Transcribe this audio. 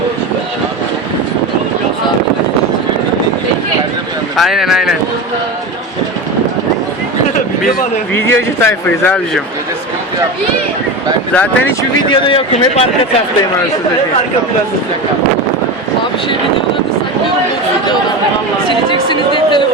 Aynen. Biz videocu tayfayız abicim. Zaten hiçbir videoda yokum. Hep arka taraftayım anasını satayım. Arka plandasın. Abi şey videolarını saklıyorum, boş videolarını. Sileceksiniz diye telefon.